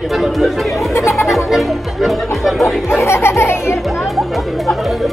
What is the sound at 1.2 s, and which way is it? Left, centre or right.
Music, centre.